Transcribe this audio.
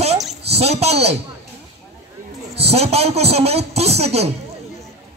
सैपाललाई। सैपालको समय 30 सेकेन्ड।